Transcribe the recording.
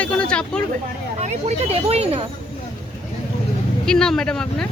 কোনো চাপ পড়বে? আমি পরীক্ষা দেবই না। কি নাম ম্যাডাম আপনার?